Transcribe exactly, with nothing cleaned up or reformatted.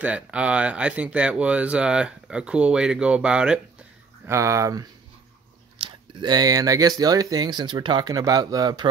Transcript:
That uh, I think that was uh, a cool way to go about it. Um, and I guess the other thing, since we're talking about the pro